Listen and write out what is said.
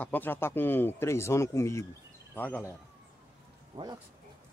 Planta já tá com 3 anos comigo, tá, galera? Olha.